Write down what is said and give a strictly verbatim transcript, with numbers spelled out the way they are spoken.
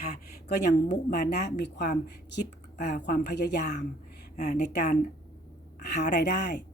ก็ยังมุมานะมีความคิดความพยายาม ในการ หารายได้